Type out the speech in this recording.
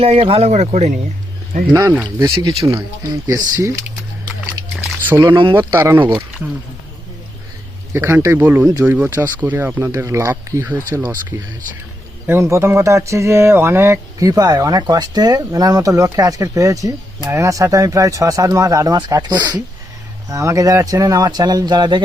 লাগে ভালো করে করে নিয়ে। না না, বেশি কিছু নয়। এসছি 16 নম্বর তারানগর, এখানটাই বলুন জৈব চাষ করে আপনাদের লাভ কি হয়েছে, লস কি হয়েছে? দেখুন, প্রথম কথা হচ্ছে যে অনেক কৃপায় অনেক কষ্টে এনার মতো লোককে আজকে পেয়েছি। আর এনার সাথে আমি প্রায় 6-7 মাস 8 মাস কাজ করছি। আমাকে যারা চেনেন, আমার চ্যানেল যারা দেখে।